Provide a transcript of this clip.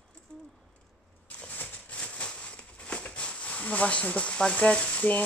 No właśnie, do spaghetti.